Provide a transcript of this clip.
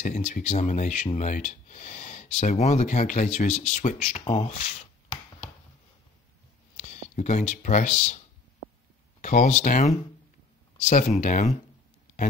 Into examination mode. So while the calculator is switched off, you're going to press cos down, 7 down, and